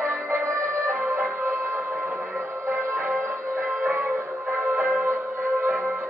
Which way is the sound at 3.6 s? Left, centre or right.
Right.